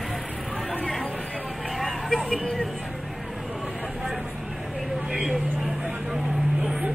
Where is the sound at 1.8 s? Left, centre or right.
Centre.